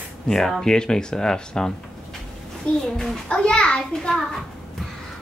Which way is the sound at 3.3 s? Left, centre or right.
Centre.